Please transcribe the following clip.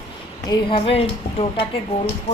এইভাবে ডোটাকে গোল।